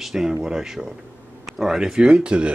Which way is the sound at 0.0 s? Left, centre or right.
Centre.